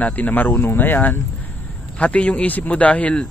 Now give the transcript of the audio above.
Natin na marunong na yan. Hati yung isip mo dahil